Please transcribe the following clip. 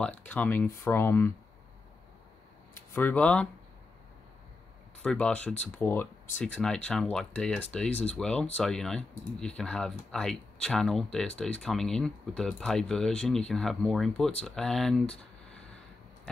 Coming from Foobar. Foobar should support 6 and 8 channel like DSDs as well. So, you know, you can have 8 channel DSDs coming in with the paid version. You can have more inputs, and